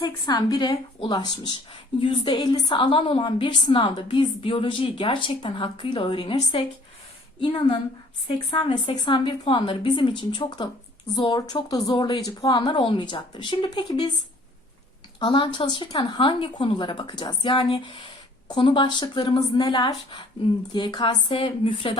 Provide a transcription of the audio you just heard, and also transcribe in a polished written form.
81'e ulaşmış. %50'si alan olan bir sınavda biz biyolojiyi gerçekten hakkıyla öğrenirsek inanın 80 ve 81 puanları bizim için çok da zor, çok da zorlayıcı puanlar olmayacaktır. Şimdi peki biz alan çalışırken hangi konulara bakacağız? Yani konu başlıklarımız neler? YKS müfredat.